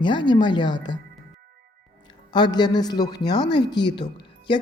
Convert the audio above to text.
Малята. А для неслухняних діток,